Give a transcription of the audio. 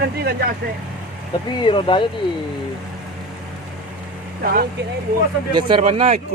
Nanti ganja sek. Tapi rodanya di geser bana.